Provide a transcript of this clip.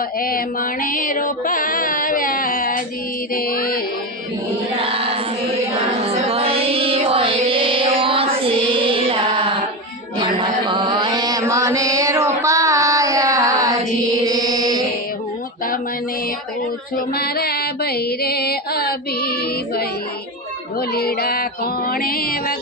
એમણે રોપાવ્યા જી રે. ભાઈ હોય રે ઓસીલા, મંડપ એ મને રોપાયા જી રે. હું તમને પૂછું મારા ભાઈ રે અભિભાઈ, ઢોલીડા કોણે?